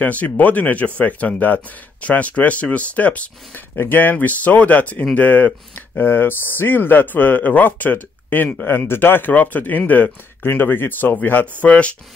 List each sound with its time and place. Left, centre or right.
0.0 s speech: left
5.9 s speech: left
11.6 s speech: left